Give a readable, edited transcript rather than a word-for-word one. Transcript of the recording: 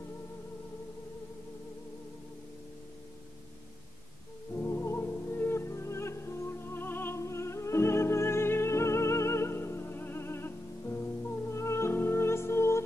(no speech)